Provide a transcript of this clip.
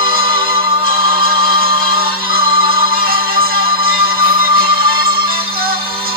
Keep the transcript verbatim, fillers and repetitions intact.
Ya no tiene sentido, mi vida es mejor.